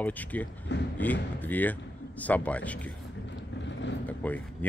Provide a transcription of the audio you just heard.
Лавочки и две собачки. Такой.